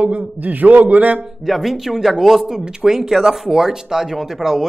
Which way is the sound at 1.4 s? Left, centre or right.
Centre.